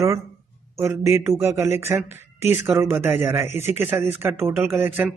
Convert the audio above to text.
करोड़ और डे 2 का कलेक्शन 30 करोड़ बताया जा रहा है। इसी के साथ इसका टोटल कलेक्शन।